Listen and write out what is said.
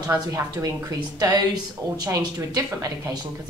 Sometimes we have to increase dose or change to a different medication because